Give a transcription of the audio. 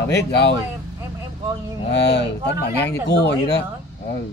Biết rồi. Em còn nhiều. Tính mà ngang như cua vậy đó. Ừ.